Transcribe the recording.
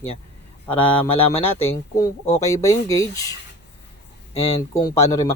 Niya para malaman natin kung okay ba yung gauge and kung paano rin.